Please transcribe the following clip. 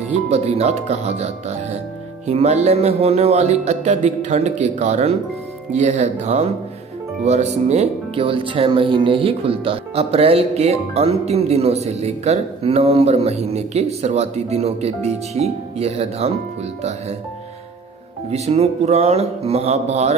ही बद्रीनाथ कहा जाता है। हिमालय में होने वाली अत्यधिक ठंड के कारण यह धाम वर्ष में केवल 6 महीने ही खुलता है। अप्रैल के अंतिम दिनों से लेकर नवंबर महीने के शुरुआती दिनों के बीच ही यह धाम खुलता है। विष्णु पुराण, महाभारत।